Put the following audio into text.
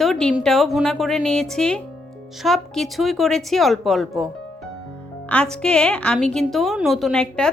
তো ডিমটাও ভুনা করে নিয়েছি। সব কিছুই করেছি অল্প অল্প। আজকে আমি কিন্তু নতুন একটা